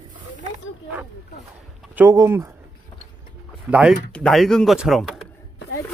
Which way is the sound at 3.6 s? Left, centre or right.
Centre.